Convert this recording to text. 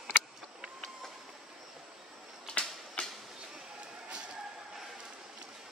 (no speech)